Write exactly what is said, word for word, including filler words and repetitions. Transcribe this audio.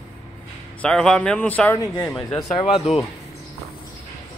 Sarvar mesmo não sarva ninguém, mas é sarvador.